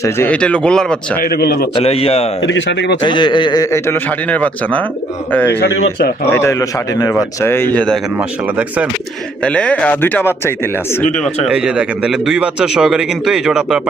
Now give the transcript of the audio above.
এই যে এটা হলো গোল্লার বাচ্চা। হ্যাঁ, এটা গোল্লার বাচ্চা। তাহলে ইয়া এটা কি শার্টিনের বাচ্চা? এই যে এটা হলো শাটিনের বাচ্চা না? এই শাটিনের বাচ্চা, হ্যাঁ। এটা হলো শাটিনের বাচ্চা। এই যে দেখেন মাশাআল্লাহ, দেখছেন? তাহলে দুইটা বাচ্চাই তাহলে আছে। দুইটা বাচ্চা। এই যে দেখেন, তাহলে দুই বাচ্চা সহকারে কিন্তু এই জোড়া আপনারা।